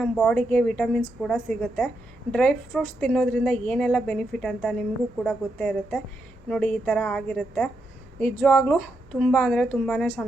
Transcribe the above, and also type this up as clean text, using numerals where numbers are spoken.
ನಮ್ಮ ಬಾಡಿಗೆ ವಿಟಮಿನ್ಸ್ ಕೂಡ ಸಿಗುತ್ತೆ. ಡ್ರೈ ಫ್ರೂಟ್ಸ್ ತಿನ್ನೋದ್ರಿಂದ ಏನೆಲ್ಲ ಬೆನಿಫಿಟ್ ಅಂತ ನಿಮಗೂ ಕೂಡ ಗೊತ್ತೇ ಇರುತ್ತೆ. ನೋಡಿ, ಈ ಥರ ಆಗಿರುತ್ತೆ. ನಿಜವಾಗ್ಲೂ ತುಂಬ ಅಂದರೆ ತುಂಬಾ ಚೆನ್ನಾಗಿ.